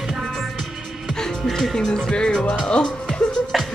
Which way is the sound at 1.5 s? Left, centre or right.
Centre.